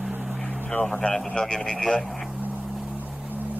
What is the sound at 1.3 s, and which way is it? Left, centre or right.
Speech, centre.